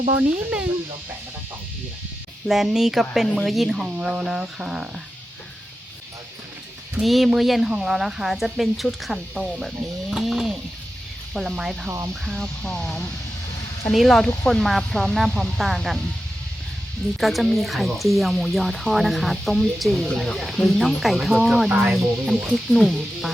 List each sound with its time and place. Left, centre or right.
0.2 s speech: right
2.5 s speech: centre
7.0 s speech: centre
13.9 s speech: centre
17.2 s speech: centre